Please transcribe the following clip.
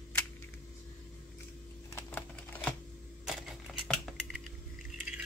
(no speech)